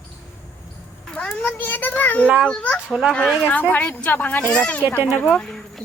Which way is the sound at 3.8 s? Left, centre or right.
Centre.